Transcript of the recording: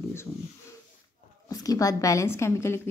होंगे। उसके बाद बैलेंस केमिकल।